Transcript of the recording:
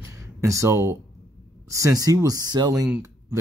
And so since he was selling the